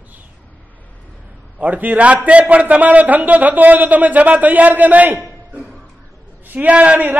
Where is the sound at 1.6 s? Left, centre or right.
Right.